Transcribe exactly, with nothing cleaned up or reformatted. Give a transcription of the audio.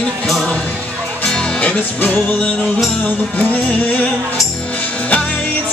To come, and it's rolling around the bend. I ain't